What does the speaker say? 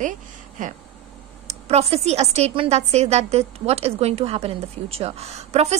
हैं। Prophecy, a statement that says that what is going to happen in the future. Prophecy.